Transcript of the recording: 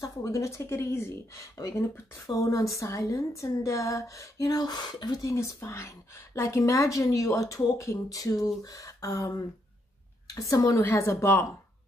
We're going to take it easy. And we're going to put the phone on silent and, you know, everything is fine. Like, imagine you are talking to someone who has a bomb.